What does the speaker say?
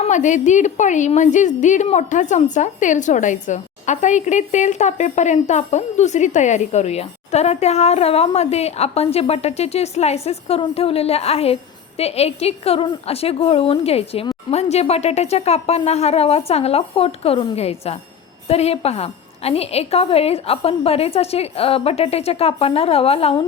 त्यामध्ये 1.5 पळी म्हणजेच 1.5 मोठा चमचा तेल सोडायचं. आता इकडे तेल तापेपर्यंत आपण दुसरी तयारी करूया. तर आता हा रवामध्ये आपण जे बटाट्याचे स्लायसेस करून ठेवलेले आहेत ते एक एक करून असे घोळवून घ्यायचे, म्हणजे बटाट्याच्या कापांना हा रवा चांगला कोट करून घ्यायचा. तर हे पहा, आणि एका वेळेस आपण बरेच असे बटाट्याच्या कापांना रवा लावून.